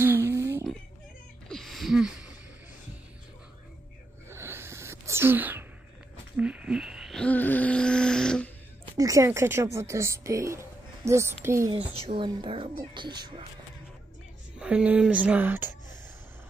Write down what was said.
You can't catch up with this speed. This speed is too unbearable, Kishra. My name is not.